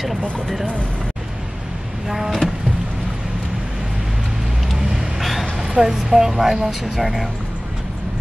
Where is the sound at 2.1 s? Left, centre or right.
Centre.